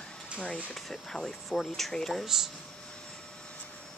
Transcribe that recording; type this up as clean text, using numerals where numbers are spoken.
where you could fit probably 40 traders.